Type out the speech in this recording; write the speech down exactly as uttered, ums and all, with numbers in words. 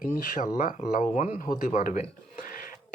ইনশাল্লাহ লাভবান হতে পারবেন।